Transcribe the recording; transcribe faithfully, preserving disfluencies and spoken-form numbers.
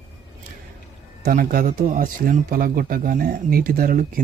తన గదతో ఆ శిలను పగలగొట్టగానే నీటి ధారలు.